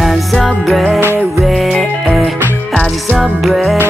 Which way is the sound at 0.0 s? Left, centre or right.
Centre.